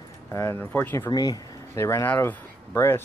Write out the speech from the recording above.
And unfortunately for me, they ran out of breast.